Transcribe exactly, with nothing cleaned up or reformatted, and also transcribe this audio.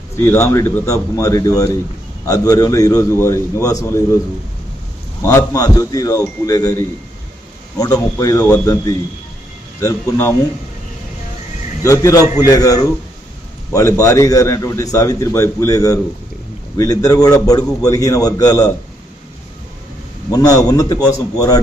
శ్రీ రామిరెడ్డి ప్రతాప్ కుమార్ రెడ్డి వారి ఆధ్వర్యంలో ఈరోజు వారి నివాసంలో ఈరోజు మహాత్మా జ్యోతిరావు పూలే గారి నూట ముప్పై ఐదవ వర్ధంతి జరుపుకున్నాము. జ్యోతిరావు పూలే గారు, వాళ్ళ భార్య గారైనటువంటి సావిత్రిబాయి పూలే గారు, వీళ్ళిద్దరు కూడా బడుగు బలహీన వర్గాల ఉన్న ఉన్నతి కోసం పోరాడి.